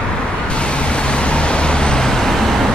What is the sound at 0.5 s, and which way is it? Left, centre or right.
Vehicle, left.